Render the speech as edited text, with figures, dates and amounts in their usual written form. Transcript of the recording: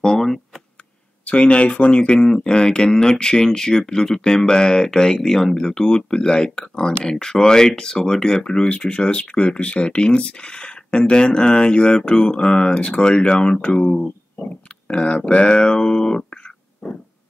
Phone. So in iPhone you cannot change your Bluetooth name by directly on Bluetooth like on Android. So what you have to do is to just go to settings, and then you have to scroll down to about.